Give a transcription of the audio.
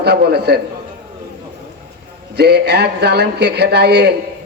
কথা বলেছেন যে এক জালেমকে খেদাইয়ে।